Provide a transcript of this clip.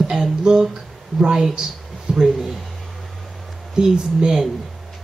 And look right through me. These men.